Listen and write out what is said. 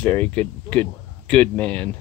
Very good, good, good man.